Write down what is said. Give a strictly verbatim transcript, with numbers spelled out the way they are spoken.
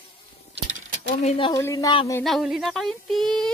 Oh, may nahuli na. May nahuli na kami fish.